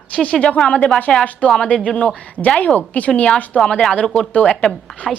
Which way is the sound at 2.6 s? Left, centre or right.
Left.